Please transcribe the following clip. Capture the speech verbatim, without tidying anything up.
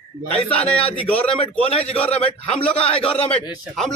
ऐसा नहीं आती गवर्नमेंट। कौन है जी गवर्नमेंट? हम लोग है गवर्नमेंट हम।